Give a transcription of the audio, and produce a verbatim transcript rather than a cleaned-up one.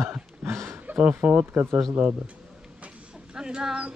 Пофоткаться ж надо. Да.